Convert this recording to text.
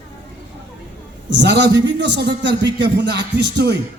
যারা বিভিন্ন চটকদার বিজ্ঞাপনে আকৃষ্ট হয়ে।